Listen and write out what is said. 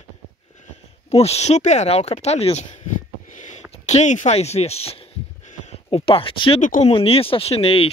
por superar o capitalismo. Quem faz isso? O Partido Comunista Chinês.